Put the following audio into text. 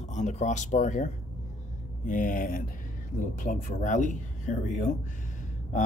On the crossbar here. And a little plug for Rally. Here we go.